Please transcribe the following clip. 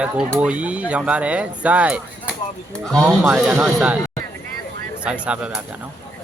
ကိုဘိုကြီးရောင်းထားတယ်ဇိုက်ကောင်းပါလေဗျာနော်။ဇိုက်ဇိုက်စားပဲဗျာနော်။